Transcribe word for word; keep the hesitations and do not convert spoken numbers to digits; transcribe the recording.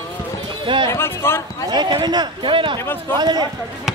Table score. Kevin, Kevin. Table score.